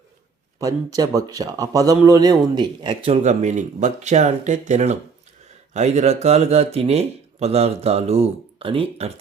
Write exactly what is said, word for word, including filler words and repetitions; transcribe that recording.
పంచభక్ష ఆ పదంలోనే ఉంది యాక్చువల్గా మీనింగ్. భక్ష అంటే తినడం, ఐదు రకాలుగా తినే పదార్థాలు అని అర్థం.